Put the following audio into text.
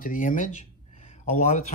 To the image. A lot of